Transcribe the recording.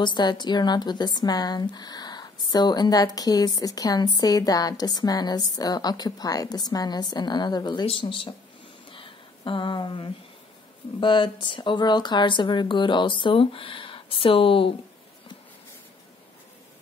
That you're not with this man. So in that case, it can say that this man is occupied, this man is in another relationship. But overall cards are very good also. So.